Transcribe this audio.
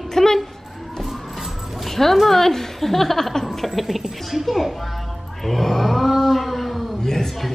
Come on. Come on. Bernie. She get? Oh. Yes.